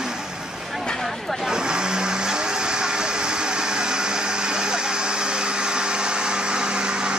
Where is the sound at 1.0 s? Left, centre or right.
Centre.